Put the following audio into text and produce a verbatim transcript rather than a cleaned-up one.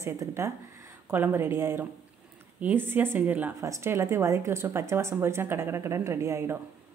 சேர்த்துக்கிட்டா குழம்பு ரெடி ஆயிரும். ஈஸியாக செஞ்சிடலாம். ஃபஸ்ட்டு எல்லாத்தையும் வதக்கி வச்சு பச்சை வாசம் போயிடுச்சுன்னா கட கட கடன்னு ரெடி ஆகிடும்.